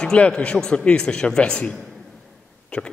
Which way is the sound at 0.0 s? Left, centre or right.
Centre.